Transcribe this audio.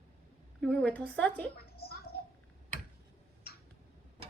여기 왜 더 싸지?